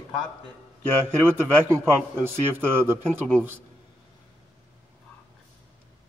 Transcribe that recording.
Popped it. Yeah, hit it with the vacuum pump and see if the pintle moves.